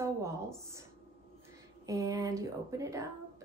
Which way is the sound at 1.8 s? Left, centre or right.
Centre.